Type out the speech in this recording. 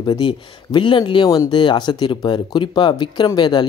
வில்லன்லேயும் வந்து அசத்திருப்பார். குறிப்பாக விக்ரம் வேதாலையும்.